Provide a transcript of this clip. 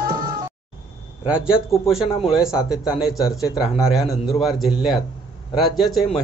राज्यात कुपोषणामुळे सातत्याने चर्चेत राहणाऱ्या नंदुरबार जिल्ह्यात राज्याचे.